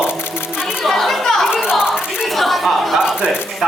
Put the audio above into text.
아, 그래.